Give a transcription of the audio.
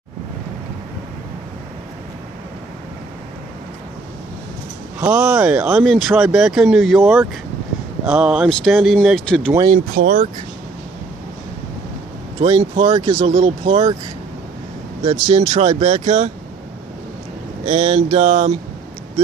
Hi, I'm in Tribeca, New York. I'm standing next to Duane Park. Duane Park is a little park that's in Tribeca, and